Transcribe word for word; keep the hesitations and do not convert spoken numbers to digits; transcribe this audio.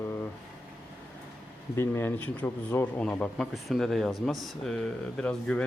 Bilmeyen için çok zor ona bakmak. Üstünde de yazmaz. Biraz güven.